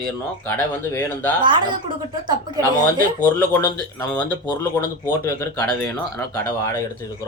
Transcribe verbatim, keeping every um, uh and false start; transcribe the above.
கடை வந்து வேணும் தான். வாடகை கொடுக்கட்டும், தப்பு கிடையாது. நம்ம வந்து பொருளை கொண்டு வந்து நம்ம வந்து பொருளை கொண்டு வந்து போட்டு வைக்கிற கடை வேணும். அதனால கடை வாடகை எடுத்து இருக்கிறோம்.